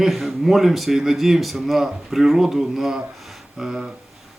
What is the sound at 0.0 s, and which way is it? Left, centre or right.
A man's voice, centre.